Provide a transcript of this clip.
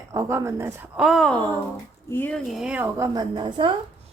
어가 만나서 어, 이응에 어가 만나서.